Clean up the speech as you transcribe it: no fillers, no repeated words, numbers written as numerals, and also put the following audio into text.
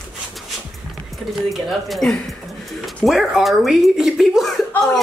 Gotta do the get up. Where are we? You people. Oh,